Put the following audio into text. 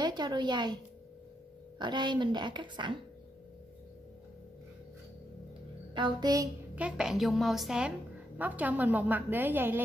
Cho đôi giày. Ở đây mình đã cắt sẵn. Đầu tiên, các bạn dùng màu xám móc cho mình một mặt đế giày.